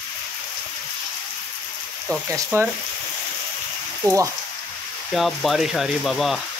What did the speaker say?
तो कैस्पर, वाह क्या बारिश आ रही है बाबा।